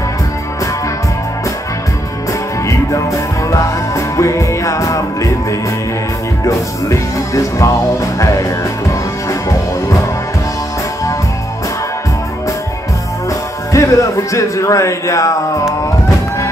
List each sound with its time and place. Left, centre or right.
2.6 s music: left
13.7 s speech: left